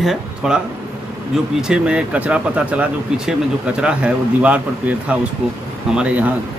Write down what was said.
है थोड़ा जो पीछे में कचरा पता चला, जो पीछे में जो कचरा है वो दीवार पर पेड़ था, उसको हमारे यहाँ।